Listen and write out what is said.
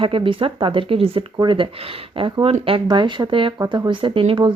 থাকে ভিসা, তাদেরকে রিজেক্ট করে দেয়। এখন এক ভাইয়ের সাথে কথা হয়েছে, তিনি।